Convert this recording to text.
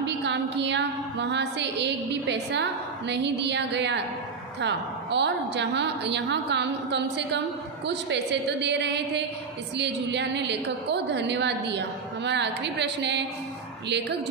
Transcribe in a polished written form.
भी काम किया वहाँ से एक भी पैसा नहीं दिया गया था और जहाँ यहाँ काम कम से कम कुछ पैसे तो दे रहे थे, इसलिए जूलिया ने लेखक को धन्यवाद दिया। हमारा आखिरी प्रश्न है, लेखक।